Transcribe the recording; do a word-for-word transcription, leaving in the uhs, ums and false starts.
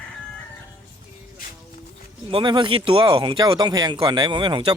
บ่แม่นเพิ่นคิดตัวของเจ้าต้องแพงก่อนได้บ่แม่นของเจ้า